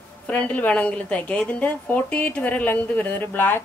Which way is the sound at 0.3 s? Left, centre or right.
Centre.